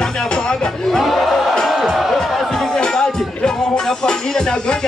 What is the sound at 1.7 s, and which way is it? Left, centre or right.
Music, centre.